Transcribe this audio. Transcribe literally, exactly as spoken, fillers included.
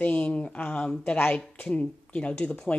Um, that I can, you know, do the point.